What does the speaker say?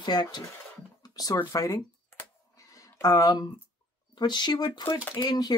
Fact, sword fighting. But she would put in here.